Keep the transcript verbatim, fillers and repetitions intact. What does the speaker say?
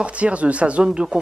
Sortir de sa zone de confort.